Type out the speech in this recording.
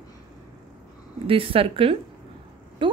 This circle to